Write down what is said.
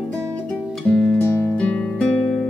(no speech)